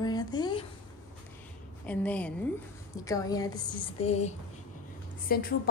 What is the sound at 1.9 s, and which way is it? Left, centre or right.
A woman's voice, centre.